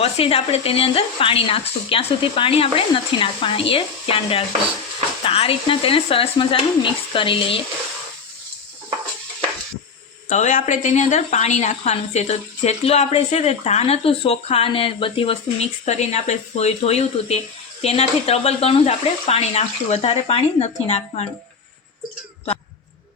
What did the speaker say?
પછી જ આપણે તેની અંદર પાણી નાખશું. ક્યાં સુધી પાણી આપણે નથી નાખવાના, એ ધ્યાન રાખજો. તો આ રીતના તેને સરસ મજાનું મિક્સ કરી લઈએ. તો હવે આપણે તેની અંદર પાણી નાખવાનું છે. તો જેટલું આપણે છે તે ધાન હતું, ચોખા અને બધી વસ્તુ મિક્સ કરીને આપણે ધોયું હતું, તેનાથી ત્રબલ ગણું જ આપણે પાણી નાખશું, વધારે પાણી નથી નાખવાનું. તો.